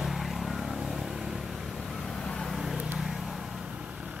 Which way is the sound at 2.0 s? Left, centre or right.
Centre.